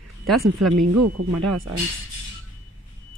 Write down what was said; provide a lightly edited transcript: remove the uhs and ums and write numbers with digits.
Da ist ein Flamingo. Guck mal, da ist eins.